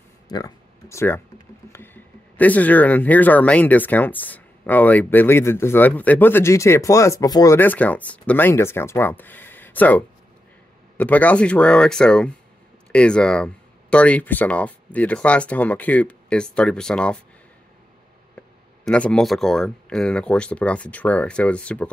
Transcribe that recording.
You know. So yeah. This is your, and here's our main discounts. Oh, they leave the, so they put the GTA Plus before the discounts, the main discounts. Wow. So the Pegassi Torero XO is 30% off. The Declasse Tahoma Coupe is 30% off. And that's a muscle car. And then, of course, the Pegassi Torero XO is a supercar.